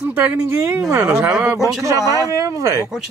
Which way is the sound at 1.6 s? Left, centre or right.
Right.